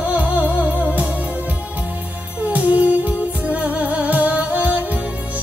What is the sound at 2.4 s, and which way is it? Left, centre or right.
Music, right.